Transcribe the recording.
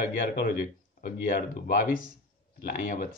11 કરો જોઈએ, 11 દુ 22, એટલે અહીંયા વધશે.